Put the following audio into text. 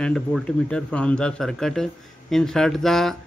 And voltmeter from the circuit. Insert the